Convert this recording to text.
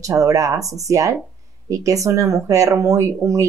Luchadora social y que es una mujer muy humilde.